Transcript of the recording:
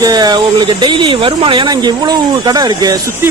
உங்களுக்கு டெய்லி வருமானம், ஏன்னா இங்க இவ்வளவு கடை இருக்கு, சுத்தி.